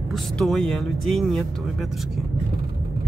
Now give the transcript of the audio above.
Пустое, людей нету, ребятушки.